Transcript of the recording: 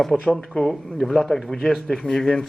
Na początku, w latach 20. mniej więcej.